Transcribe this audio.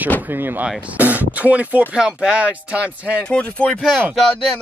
Premium ice. 24-pound bags times 10, 240 pounds. God damn,